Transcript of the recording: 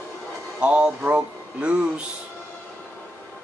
All broke loose.